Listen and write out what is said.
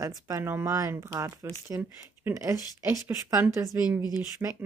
Als bei normalen Bratwürstchen. Ich bin echt, echt gespannt deswegen, wie die schmecken.